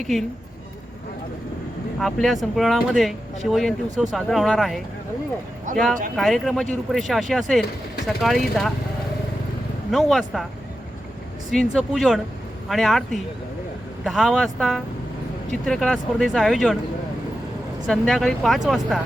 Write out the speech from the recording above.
देखील आपल्या संकुलनामध्ये शिवजयंती उत्सव साजरा होणार आहे. त्या कार्यक्रमाची रूपरेषा अशी असेल: सकाळी 9 वाजता श्रींचं पूजन आणि आरती, 10 वाजता चित्रकला स्पर्धेचं आयोजन, संध्याकाळी 5 वाजता.